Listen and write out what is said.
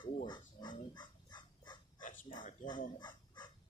Boy, son. That's my dog.